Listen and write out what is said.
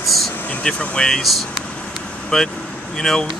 In different ways, but you know,